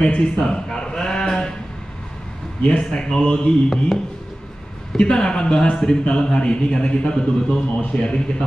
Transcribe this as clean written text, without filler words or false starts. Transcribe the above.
System, karena yes, teknologi ini kita nggak akan bahas Dreamtalent hari ini karena kita betul-betul mau sharing, kita